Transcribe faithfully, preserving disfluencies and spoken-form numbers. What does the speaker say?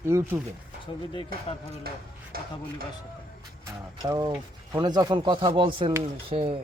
ইউটিউবে। ছবি দেখে তারপর হলো কথা বলি তার সাথে। হ্যাঁ, তাও ফোনে যখন কথা বলছেন সে।